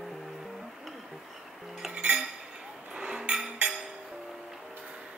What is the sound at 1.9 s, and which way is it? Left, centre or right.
Cutlery, right.